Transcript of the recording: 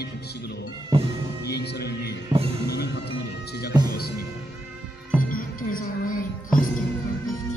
복식으로 이 행사를 위해 문헌을 바탕으로 제작되었습니다. The actors are wearing costume from